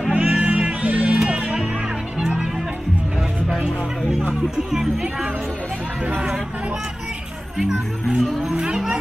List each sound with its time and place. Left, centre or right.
0.1 s music: right
2.1 s music: centre
4.3 s music: centre
7.6 s speech: right
8.5 s a sound: centre